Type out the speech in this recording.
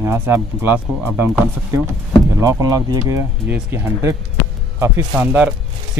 यहाँ से आप ग्लास को अप डाउन कर सकते हो। ये लॉक अनलॉक दिए गए हैं। ये इसकी हैंड ब्रेक, काफ़ी शानदार।